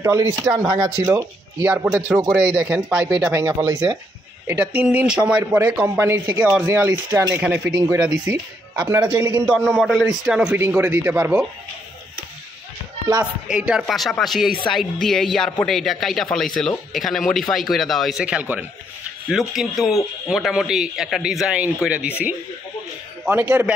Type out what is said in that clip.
ট্রলির stand ভাঙা ছিল, এয়ারপোর্টে থ্রো করে এই দেখেন পাইপ এটা ভেঙা ফেলাইছে। এটা 3 দিন সময়ের পরে কোম্পানির থেকে অরিজিনাল স্ট্যান্ড এখানে ফিটিং করে দিছি। আপনারা চাইলে কিন্তু অন্য মডেলের স্ট্যান্ডও ফিটিং করে দিতে পারবো। প্লাস এইটার পাশাপাশি এই সাইড দিয়ে এয়ারপোর্টে এটা কাইটা ফেলাইছিল, এখানে মডিফাই করে দেওয়া হয়েছে। খেয়াল করেন লুক কিন্তু মোটামুটি একটা ডিজাইন করে দিছি। অনেকের।